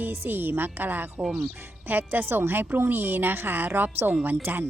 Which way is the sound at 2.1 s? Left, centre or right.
Right.